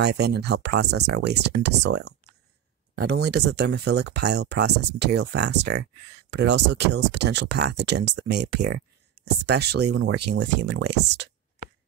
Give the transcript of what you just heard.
In and help process our waste into soil. Not only does a thermophilic pile process material faster, but it also kills potential pathogens that may appear, especially when working with human waste.